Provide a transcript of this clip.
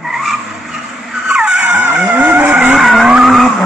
(no speech)